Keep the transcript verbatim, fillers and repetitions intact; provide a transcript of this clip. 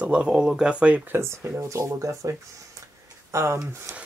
I love Olagufe because, you know, it's Olagufe. Um,